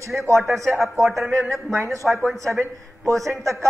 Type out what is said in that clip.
पिछले क्वार्टर से अब क्वार्टर में हमने -5.7% तक का।